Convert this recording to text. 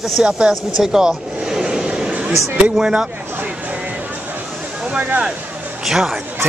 Let's see how fast we take off. They went up. Oh my God. God damn.